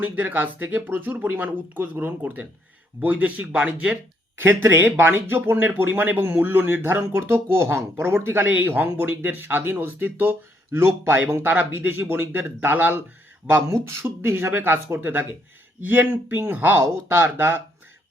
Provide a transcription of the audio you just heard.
বণিকদের কাছ থেকে প্রচুর পরিমাণ উৎকোচ গ্রহণ করতেন। বৈদেশিক বাণিজ্যের ক্ষেত্রে বাণিজ্য পণ্যের পরিমাণ এবং মূল্য নির্ধারণ করত কো হং। পরবর্তীকালে এই হং বণিকদের স্বাধীন অস্তিত্ব লোপ পায় এবং তারা বিদেশি বণিকদের দালাল বা মুৎসুদ্দি হিসাবে কাজ করতে থাকে। ইয়েন পিং হাও তার দ্য